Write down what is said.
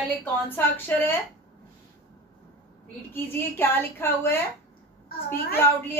पहले कौन सा अक्षर है? रीड कीजिए, क्या लिखा हुआ है? Speak loudly.